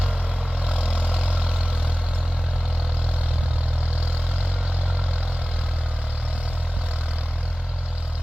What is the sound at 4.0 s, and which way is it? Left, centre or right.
Vehicle, right.